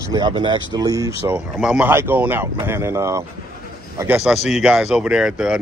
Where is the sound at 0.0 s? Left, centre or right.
Centre.